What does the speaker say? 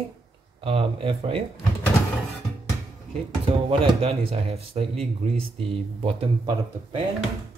Air fryer. Okay, so what I've done is I have slightly greased the bottom part of the pan.